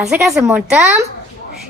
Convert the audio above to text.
Să ca să montăm.